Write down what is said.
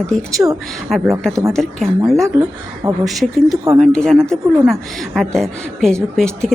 দেখছো আর ব্লগটা তোমাদের কেমন লাগলো অবশ্যই কিন্তু কমেন্টে জানাতে ভুলো না। আর ফেসবুক পেজ থেকে।